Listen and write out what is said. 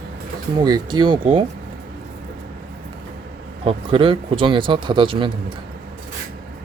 손목에 끼우고 버클을 고정해서 닫아주면 됩니다.